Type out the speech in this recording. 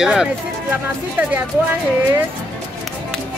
La masita de aguaje es.